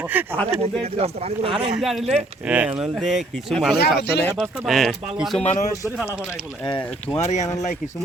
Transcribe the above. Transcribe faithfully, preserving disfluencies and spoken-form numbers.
আরে মধ্যে আরে ইন্দা আনিলে। আনলে কিছু মানুষ আসলে হ্যাঁ। কিছু মানুষ তোমার ইয়ানালাই কিছু।